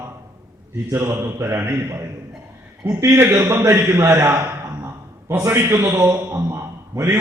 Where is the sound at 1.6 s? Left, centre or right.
Right.